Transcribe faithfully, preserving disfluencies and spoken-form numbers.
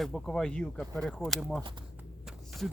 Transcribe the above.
Бокова гілка, переходимо сюди.